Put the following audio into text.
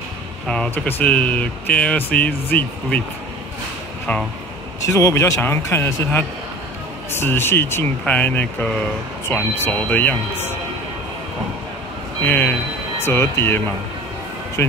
好，这个是 Galaxy Z Flip。好，其实我比较想要看的是它仔细近拍那个转轴的样子，哦，因为折叠嘛。所以。